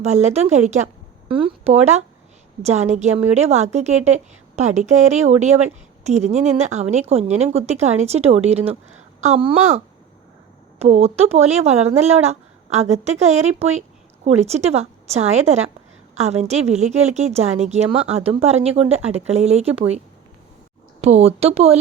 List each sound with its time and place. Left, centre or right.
0.0 s a woman's voice: right
21.0 s a woman's voice: right